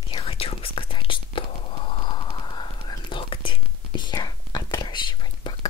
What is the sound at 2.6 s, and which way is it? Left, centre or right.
Whispering, centre.